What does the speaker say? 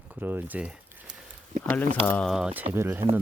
그런 이제 한랭사 재배를 했는데.